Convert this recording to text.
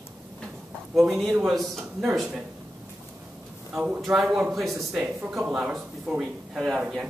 What we needed was nourishment, a dry, warm place to stay for a couple hours before we headed out again.